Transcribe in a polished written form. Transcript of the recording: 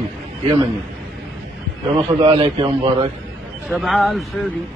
يمني. كم أخذوا عليك يا مبارك؟ 7000 سعودي.